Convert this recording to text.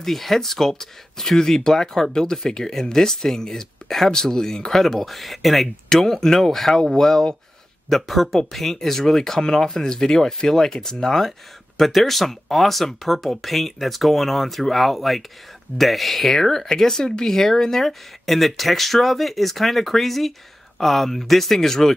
The head sculpt to the Blackheart Build-A-Figure, and this thing is absolutely incredible. And I don't know how well the purple paint is really coming off in this video. I feel like it's not, but there's some awesome purple paint that's going on throughout, like the hair. I guess it would be hair in there, and the texture of it is kind of crazy. This thing is really